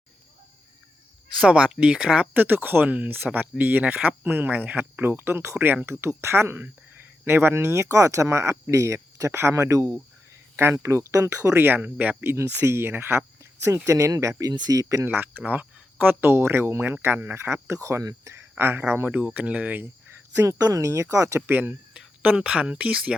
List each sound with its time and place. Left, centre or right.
1.5 s speech: right
2.3 s speech: right
11.5 s speech: right
12.2 s speech: right
15.0 s speech: right
16.3 s speech: right
17.3 s speech: right
18.3 s speech: right
19.1 s speech: right
20.3 s speech: right
21.4 s speech: right